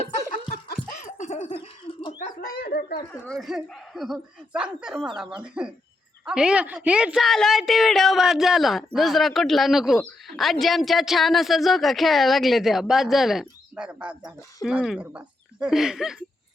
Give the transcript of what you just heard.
मग कसला व्हिडिओ काढतो मग, सांग तर मला मग. हे हे चालू आहे ते व्हिडिओ, बाद झाला, दुसरा कुठला नको. आजी आमच्या छान असं झोका खेळायला लागले त्या, बाद झालं. बरं, बाद झालं, बस, बरं, बस.